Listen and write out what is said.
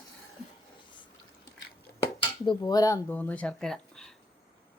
ഇത് പോരാന്ന് തോന്നുന്നു ശർക്കര.